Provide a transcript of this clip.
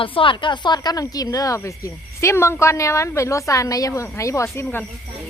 ซอสก็ซอสกับน้ำจิ้มเด้อเอาไปกินซิมเบิ่งก่อนแหน่ว่ามันเป็นรสชาติไหนอย่าเพิ่งให้พ่อซิมก่อน